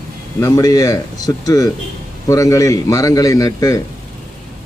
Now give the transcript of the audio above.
நம்முடைய சுற்றுப்புறங்களில் மரங்களை நட்டு.